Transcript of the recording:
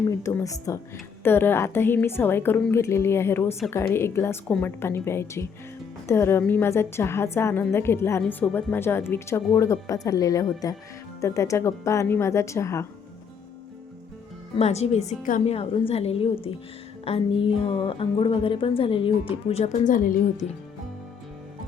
मिळतो मस्त. तर आता ही मी सवय करून घेतलेली आहे, रोज सकाळी एक ग्लास कोमट पाणी प्यायची. तर मी माझा चहाचा आनंद घेतला आणि सोबत माझ्या अद्विकच्या गोड गप्पा चाललेल्या होत्या. तर त्याच्या गप्पा आणि माझा चहा. माझी बेसिक कामे आवरून झालेली होती आणि आंघोळ वगैरे पण झालेली होती, पूजा पण झालेली होती.